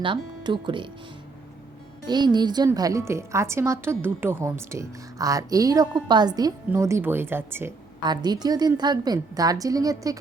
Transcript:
নাম টুকরে। এই নির্জন ভ্যালিতে আছে মাত্র দুটো হোমস্টে, আর এই রকম পাশ দিয়ে নদী বয়ে যাচ্ছে। আর দ্বিতীয় দিন থাকবেন দার্জিলিংয়ের থেকে।